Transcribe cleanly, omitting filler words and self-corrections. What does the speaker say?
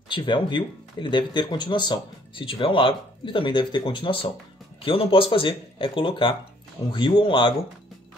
Tiver um rio, ele deve ter continuação. Se tiver um lago, ele também deve ter continuação. O que eu não posso fazer é colocar um rio ou um lago.